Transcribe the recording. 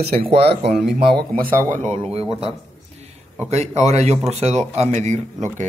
Se enjuaga con el mismo agua, como es agua, lo voy a guardar. Ok, ahora yo procedo a medir lo que